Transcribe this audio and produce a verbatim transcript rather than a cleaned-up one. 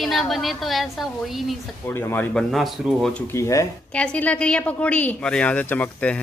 ना बने तो ऐसा हो ही नहीं सकता। पकौड़ी हमारी बनना शुरू हो चुकी है। कैसी लग रही है पकौड़ी? हमारे यहाँ से चमकते हैं।